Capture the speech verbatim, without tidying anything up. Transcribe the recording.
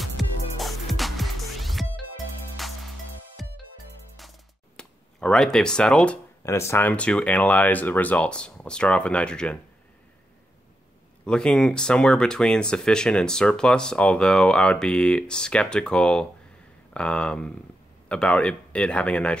All right, they've settled, and it's time to analyze the results. Let's start off with nitrogen. Looking somewhere between sufficient and surplus, although I would be skeptical um, about it, it having a nitrogen.